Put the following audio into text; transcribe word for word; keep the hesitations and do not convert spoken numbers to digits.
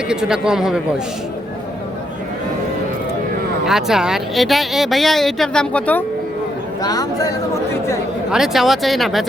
কিছুটা কম হবে বয়স। আচ্ছা, আর এটা এ ভাইয়া, এটার দাম কত? দাম চাইলে তো বলতেই চাই। আরে চাওয়া চাই না, বেচা।